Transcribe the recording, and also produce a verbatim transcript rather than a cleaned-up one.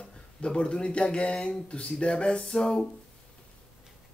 The opportunity again to see the best show.